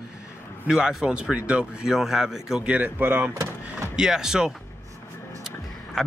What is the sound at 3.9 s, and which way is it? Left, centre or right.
Speech, centre.